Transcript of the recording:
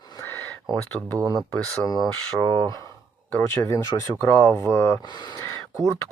Ось тут було написано, що, коротше, він щось украв куртку.